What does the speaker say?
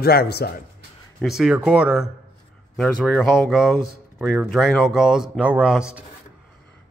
Driver's side. You see your quarter. There's where your hole goes, where your drain hole goes, no rust.